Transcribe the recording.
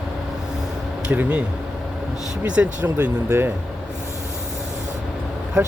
기름이 12cm 정도 있는데.